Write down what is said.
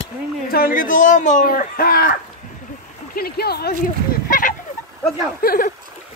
Time to get the lawnmower. I'm gonna kill all of you. Let's go.